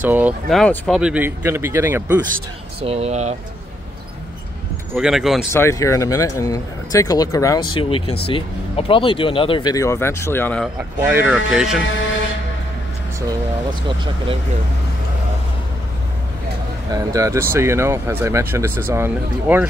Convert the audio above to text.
So now it's probably going to be getting a boost. So we're going to go inside here in a minute and take a look around, see what we can see. I'll probably do another video eventually on a quieter occasion. So let's go check it out here. And just so you know, as I mentioned, this is on the Orange